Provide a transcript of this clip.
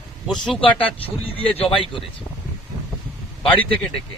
পশু কাটার ছুরি দিয়ে জবাই করেছে বাড়ি থেকে ডেকে।